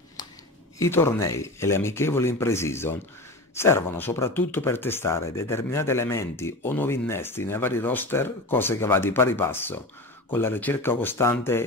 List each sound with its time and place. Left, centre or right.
0.7 s speech: centre